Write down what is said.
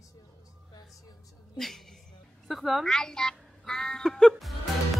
Zeg dan. Hallo.